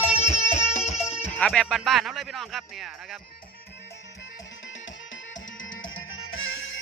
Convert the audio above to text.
เอาแบบบ้านๆเอาเลยพี่น้องครับเนี่ยนะครับ